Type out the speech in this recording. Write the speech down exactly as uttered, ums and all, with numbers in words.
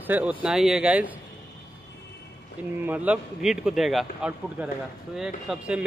है उतना ही है गाइज इन मतलब ग्रिड को देगा, आउटपुट करेगा। तो एक सबसे।